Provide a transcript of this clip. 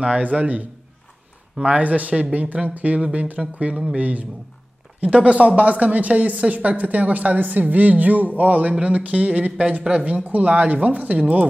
Ali. Mas achei bem tranquilo mesmo. Então, pessoal, basicamente é isso. Eu espero que você tenha gostado desse vídeo. Ó, lembrando que ele pede para vincular ali. Vamos fazer de novo?